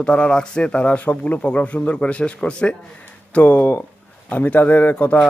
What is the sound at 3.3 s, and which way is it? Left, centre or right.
Speech, left.